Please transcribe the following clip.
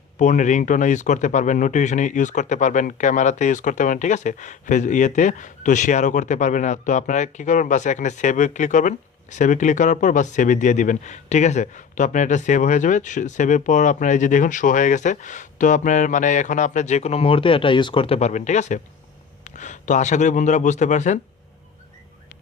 Phone রিংটোনও use করতে পারবেন, notification use করতে পারবেন, ক্যামেরাতে ইউজ করতে পারবেন, ঠিক আছে, ফেস ইয়েতে তো শেয়ারও করতে পারবেন না। তো আপনারা কী করবেন, বাস এখানে সেভে ক্লিক করবেন। সেভে ক্লিক করার পর বাস সেভে দিয়ে দিবেন, ঠিক আছে। তো আপনার এটা সেভ হয়ে যাবে। সেভের পর আপনার এই যে দেখুন শো হয়ে গেছে। তো আপনার মানে এখন আপনি যে কোনো মুহূর্তে এটা ইউজ করতে পারবেন, ঠিক আছে। তো আশা করি বন্ধুরা বুঝতে পারছেন।